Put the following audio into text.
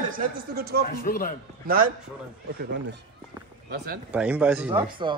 Hättest du getroffen? Ich schwöre nein. Nein? Ich schwöre nein. Okay, dann nicht. Was denn? Bei ihm weiß ich nicht.